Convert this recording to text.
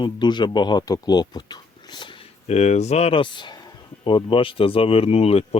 Дуже багато клопоту. Зараз, от бачите, завернули.